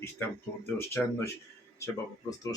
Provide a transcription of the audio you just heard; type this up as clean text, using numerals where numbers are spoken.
Tam kurde oszczędność, trzeba po prostu.